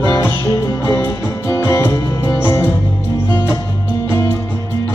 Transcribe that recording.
Ошибку не остановить.